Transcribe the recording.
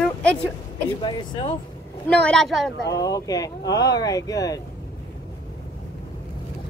Are you by yourself? No, that's right up there. Oh, okay. All right, good.